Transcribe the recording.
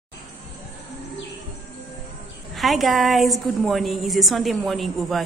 Hi guys, good morning. It's a Sunday morning over